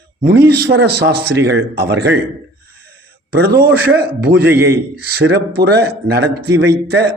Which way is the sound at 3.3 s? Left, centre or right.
Right.